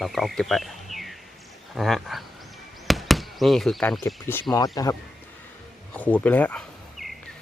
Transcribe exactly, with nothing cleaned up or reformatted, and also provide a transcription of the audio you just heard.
เราก็เอาเก็บไป นะฮะ นี่คือการเก็บ peat moss นะครับ ขูดไปแล้ว